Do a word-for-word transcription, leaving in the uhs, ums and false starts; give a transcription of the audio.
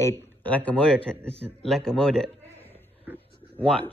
A locomotive. This is locomotive. Watch.